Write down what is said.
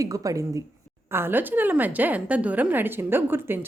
సిగ్గుపడింది. ఆలోచనల మధ్య ఎంత దూరం నడిచిందో గుర్తించ.